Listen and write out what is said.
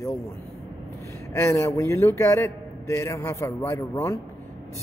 The old one. And when you look at it, they don't have a right or wrong.